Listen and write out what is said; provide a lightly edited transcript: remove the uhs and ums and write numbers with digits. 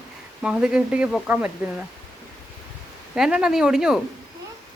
മാധുക്കുട്ടിക്ക് പൊക്കാൻ പറ്റത്തില്ല. വേണ്ടണ്ട, നീ ഒടിഞ്ഞു പോകും.